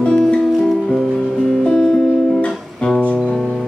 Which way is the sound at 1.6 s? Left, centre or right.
Centre.